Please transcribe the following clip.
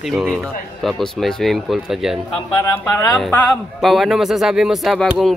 Oo. Tapos may swimming pool pa dyan. Pamparam-param-pam. Pau, ano masasabi mo sa bagong